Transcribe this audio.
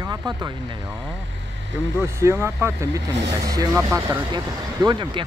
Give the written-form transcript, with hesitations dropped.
아파트가 있네요. 영도 시영아파트 밑입니다. 시영아파트를 깨끗, 이건 좀.